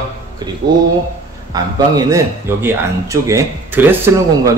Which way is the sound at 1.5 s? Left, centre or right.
Centre.